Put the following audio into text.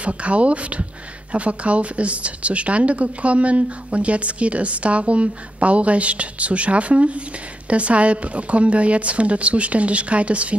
Verkauft. Der Verkauf ist zustande gekommen und jetzt geht es darum, Baurecht zu schaffen. Deshalb kommen wir jetzt von der Zuständigkeit des